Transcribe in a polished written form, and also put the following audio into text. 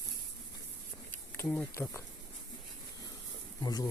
Тому так. Можливо.